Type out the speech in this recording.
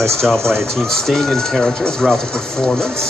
Nice job by a team staying in character throughout the performance.